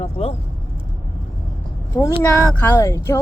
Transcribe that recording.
봄이나 가을, 겨울.